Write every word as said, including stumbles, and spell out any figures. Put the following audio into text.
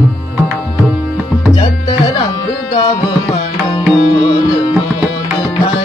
जत रंग गाव मन मोद मोद।